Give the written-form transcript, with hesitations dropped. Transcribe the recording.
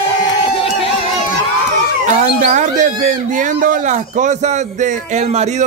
Andar defendiendo las cosas del marido.